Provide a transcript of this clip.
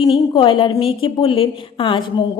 তিনি গয়লার মেয়েকে বললেন, আজ মঙ্গল।